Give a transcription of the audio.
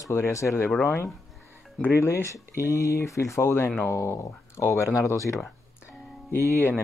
Podría ser De Bruyne, Grealish y Phil Foden o Bernardo Silva. Y en